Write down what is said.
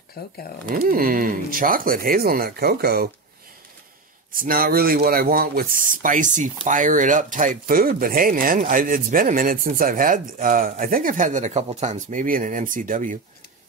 Cocoa. Chocolate hazelnut cocoa. It's not really what I want with spicy, fire it up type food, but hey, man, it's been a minute since I've had, I think I've had that a couple times, maybe in an MCW.